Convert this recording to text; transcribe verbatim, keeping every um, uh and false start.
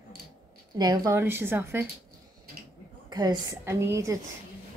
nail varnishes off it because I needed.